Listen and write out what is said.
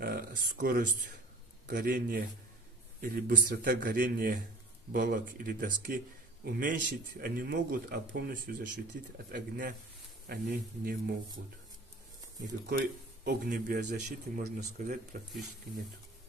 Скорость горения или быстрота горения балок или доски уменьшить они могут, а полностью защитить от огня они не могут. Никакой огнебиозащиты, можно сказать, практически нет.